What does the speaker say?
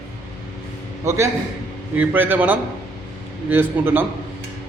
Okay, ఇప్పుడైతే మనం వేసుకుంటున్నాం.